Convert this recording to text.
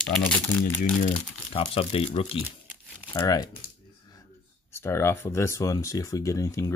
Ronald Acuna Jr. Topps Update rookie. All right. Start off with this one, see if we get anything.